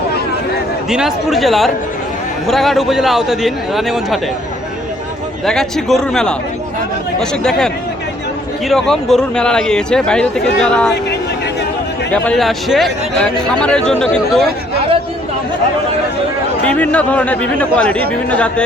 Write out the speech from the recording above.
দিনাজপুর জেলার ঘোড়াঘাট উপজেলার আওতাধীন রানীগঞ্জ হাটে দেখাচ্ছি গরুর মেলা। দর্শক দেখেন কীরকম গরুর মেলা লাগিয়েছে। বাইরে থেকে যারা ব্যাপারীরা আসে খামারের জন্য কিন্তু বিভিন্ন ধরনের, বিভিন্ন কোয়ালিটি, বিভিন্ন জাতের।